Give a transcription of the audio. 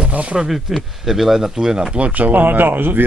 Napraviti. Je bila jedna tujena ploča, ovo ima dvije.